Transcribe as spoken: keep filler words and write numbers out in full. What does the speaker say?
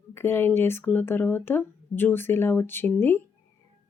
Grind చేసుకున్న తర్వాత juice ఇలా వచ్చింది.